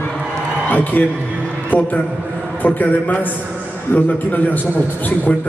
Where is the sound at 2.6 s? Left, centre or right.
Left.